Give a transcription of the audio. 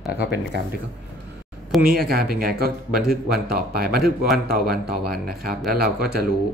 แล้วก็เป็นการบันทึก พรุ่งนี้อาการเป็นไงก็บันทึกวันต่อไป บันทึกวันต่อวันต่อวันนะครับ แล้วเราก็จะรู้